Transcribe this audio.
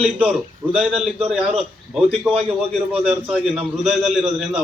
ಹೃದಯದಲ್ಲಿದ್ದವರು ಯಾರು ಭೌತಿಕವಾಗಿ ಹೋಗಿರ್ಬೋದು ಹೊರತಾಗಿ ನಮ್ಮ ಹೃದಯದಲ್ಲಿರೋದ್ರಿಂದ.